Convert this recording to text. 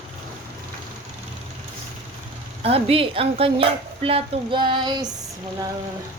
Abi, ang kanyang plato, guys. Wala.